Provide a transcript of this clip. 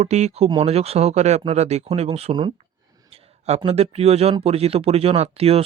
খুব মনোযোগ সহকারে আপনারা দেখুন এবং শুনুন। আপনাদের প্রিয়জন, পরিচিত পরিজন, আত্মীয়।